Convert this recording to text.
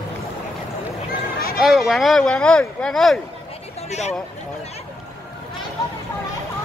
Ê Hoàng ơi, Hoàng ơi, Hoàng ơi. Đi đâu hả?